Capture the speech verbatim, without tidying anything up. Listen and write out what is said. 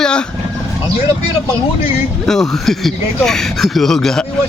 Kuya. Ang hirap-hirap manghuli. Oh. Bigay ko. Oo ga. Iwas.